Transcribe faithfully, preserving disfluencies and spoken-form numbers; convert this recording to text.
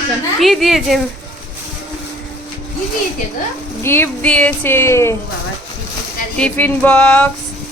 কি দিয়েছে? কি দিয়েছে গো? গিফট দিয়েছে, টিফিন বক্স।